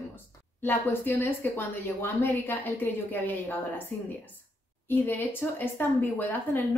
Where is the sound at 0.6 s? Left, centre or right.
Left.